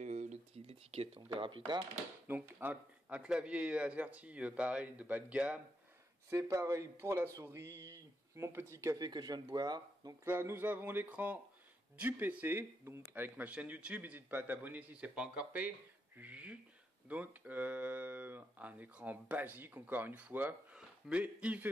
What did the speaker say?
L'étiquette, on verra plus tard. Donc un clavier AZERTY, pareil, de bas de gamme. C'est pareil pour la souris, mon petit café que je viens de boire. Donc là, nous avons l'écran du PC, donc avec ma chaîne YouTube, n'hésite pas à t'abonner si c'est pas encore fait. Donc un écran basique encore une fois, mais il fait